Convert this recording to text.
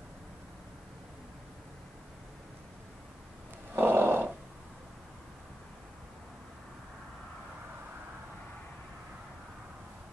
(no speech)